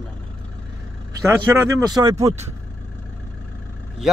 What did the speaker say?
Šta će radimo sa ovaj put?